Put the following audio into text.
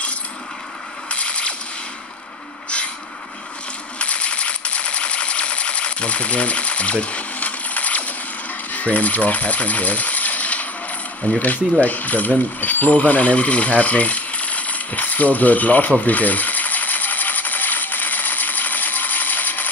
Once again, a bit frame drop happened here, and you can see the wind explosion and everything is happening. It's so good, lots of detail.